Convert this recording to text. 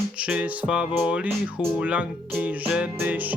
Czy swawoli hulanki, żeby się